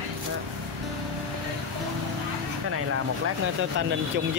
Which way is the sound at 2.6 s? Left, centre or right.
Right.